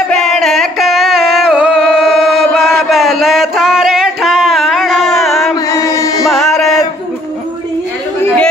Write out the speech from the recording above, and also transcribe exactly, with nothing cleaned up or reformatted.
बण के ओ बाबल थारे ठाणा मारे।